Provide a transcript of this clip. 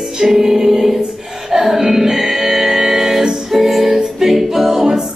Streets, a misfit people.